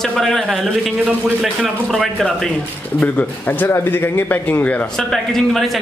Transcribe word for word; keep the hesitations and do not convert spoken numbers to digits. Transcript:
पर अगर हेलो लिखेंगे तो हम पूरी कलेक्शन आपको प्रोवाइड कराते हैं। बिल्कुल। एंड सर अभी दिखाएंगे पैकिंग वगैरह। सर पैकेजिंग हमारे।